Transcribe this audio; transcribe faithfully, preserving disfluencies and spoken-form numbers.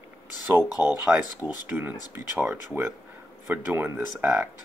so-called high school students be charged with for doing this act?